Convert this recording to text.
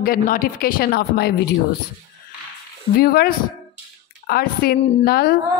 Get notification of my videos. Viewers, Arsenal.